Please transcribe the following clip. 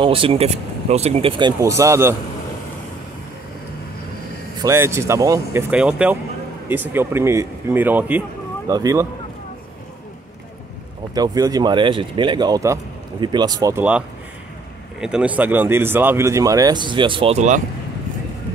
Pra você que não quer ficar em pousada, flat, tá bom? Quer ficar em hotel? Esse aqui é o primeirão aqui da vila. Hotel Vila de Maré, gente, bem legal, tá? Eu vi pelas fotos lá. Entra no Instagram deles lá, Vila de Maré, vocês vêem as fotos lá.